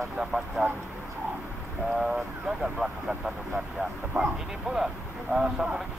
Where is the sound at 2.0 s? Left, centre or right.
Centre.